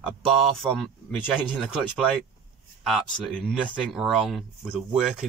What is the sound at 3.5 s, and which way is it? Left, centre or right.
Speech, centre.